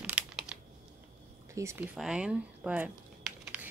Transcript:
Please be fine, but.